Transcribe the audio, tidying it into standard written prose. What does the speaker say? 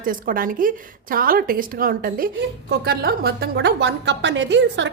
చేసుకోవడానికి చాలా టేస్ట్గా ఉంటుంది. కుక్కర్లో మొత్తం కూడా 1 కప్ అనేది.